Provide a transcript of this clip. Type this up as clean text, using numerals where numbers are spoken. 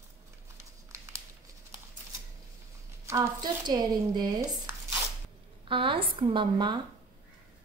After tearing this, ask Mama.